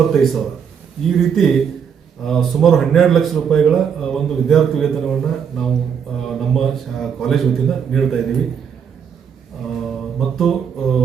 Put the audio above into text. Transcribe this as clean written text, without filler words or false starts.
25,000. ಈ ರೀತಿ ಸುಮಾರು 12 ಲಕ್ಷ ರೂಪಾಯಿಗಳ ಒಂದು ವಿದ್ಯಾರ್ಥಿ ವೇತನವನ್ನು ನಾವು ನಮ್ಮ ಕಾಲೇಜ್ ವತಿಯಿಂದ ನೀಡ್ತಾ ಇದ್ದೀವಿ. ಮತ್ತು.